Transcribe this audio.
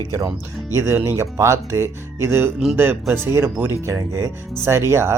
வைக்கிறோம். இது நீங்கள் பார்த்து இது இந்த இப்போ செய்கிற பூரி கிழங்கு சரியாக.